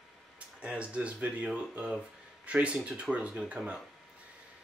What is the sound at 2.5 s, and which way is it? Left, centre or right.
Speech, right.